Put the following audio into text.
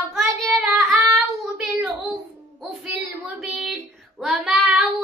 رآه بالأفق المبين وما هو.